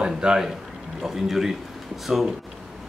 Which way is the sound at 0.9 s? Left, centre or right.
Centre.